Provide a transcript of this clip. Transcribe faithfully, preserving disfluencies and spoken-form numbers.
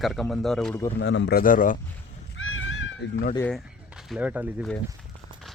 ಕರ್ಕೊಂಬಂದವ್ರೆ ಹುಡುಗರ್ನ ನಮ್ಮ ಬ್ರದರು. ಈಗ ನೋಡಿ, ಲೇಔಟಲ್ಲಿ ಇದ್ದೀವಿ.